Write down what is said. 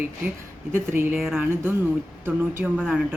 Rate. ഇത് 3 ലെയറാണ്. ഇതും 199 ആണ് കേട്ടോ.